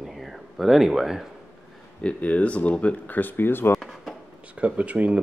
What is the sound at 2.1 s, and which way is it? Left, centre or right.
Speech, left.